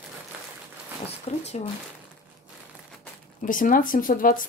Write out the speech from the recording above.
Раскрыть его. 18 720.